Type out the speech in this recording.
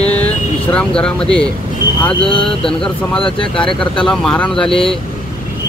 विश्रामघरामध्ये आज धनगर समाजाच्या कार्यकर्त्याला मारहाण झाले.